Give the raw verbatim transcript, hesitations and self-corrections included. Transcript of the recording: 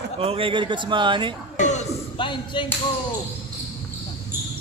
Okay, good Coach Manny. Panchenko.